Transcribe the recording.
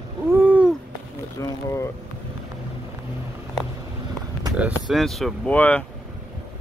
Ooh, that jump hard. That Sentra, boy.